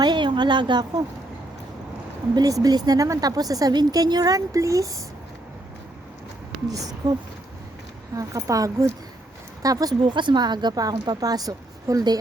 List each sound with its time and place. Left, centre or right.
0.0 s a woman's voice: right
2.3 s speech: right
6.7 s speech: right
8.1 s speech: right
10.0 s a woman's voice: right